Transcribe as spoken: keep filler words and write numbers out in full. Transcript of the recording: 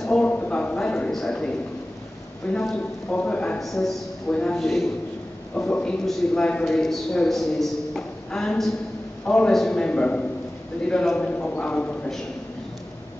All about libraries, I think. We have to offer access, we have to offer inclusive library services, and always remember the development of our profession.